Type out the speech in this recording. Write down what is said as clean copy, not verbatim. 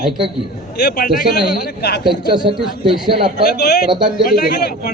ऐका की, तसं नाही, त्यांच्यासाठी स्पेशल आपण श्रद्धांजली देणार.